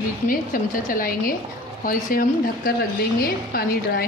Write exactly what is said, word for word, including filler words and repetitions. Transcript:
बीच में चमचा चलाएंगे और इसे हम ढककर रख देंगे पानी ड्राई।